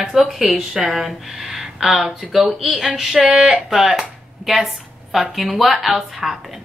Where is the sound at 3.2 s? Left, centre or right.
Right.